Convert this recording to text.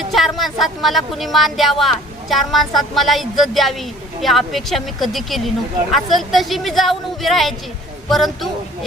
चार माणसात मला कुणी मान द्यावा, चार माणसात मला इज्जत द्यावी, ही अपेक्षा मी कधी केली नव्हती. असेल तशी मी जाऊन उभी राहायची, परंतु.